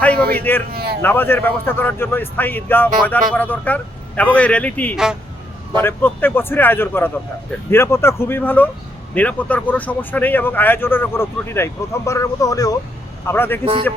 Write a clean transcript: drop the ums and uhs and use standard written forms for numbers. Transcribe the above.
স্থায়ীভাবে ঈদের নামাজের ব্যবস্থা করার জন্য স্থায়ী ঈদগাহ ময়দান করা দরকার এবং এই র্যালিটি মানে প্রত্যেক বছরই আয়োজন করা দরকার। নিরাপত্তা খুবই ভালো, নিরাপত্তার কোনো সমস্যা নেই এবং আয়োজনেরও কোনো ত্রুটি নাই। প্রথমবারের মতো হলেও আমরা দেখেছি যে।